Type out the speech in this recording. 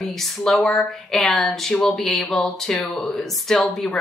Be slower, and she will be able to still be